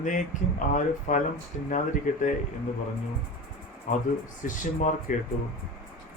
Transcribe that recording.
എന്നേക്കും ആരും ഫലം തിന്നാതിരിക്കട്ടെ എന്ന് പറഞ്ഞു. അതു ശിഷ്യന്മാർ കേട്ടു.